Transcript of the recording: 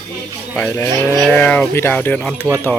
ไปแล้วพี่ดาวเดิน on tour ต่อ